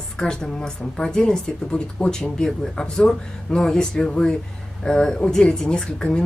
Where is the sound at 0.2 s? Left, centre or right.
Centre.